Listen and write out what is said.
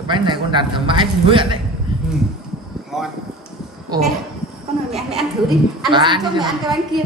Bánh này con đặt ở mãi trên huyện đấy. Ừ, ngon. Ồ. Mẹ, con mời mẹ, mẹ ăn thử đi. Ăn xong cho mẹ ăn cái bánh kia.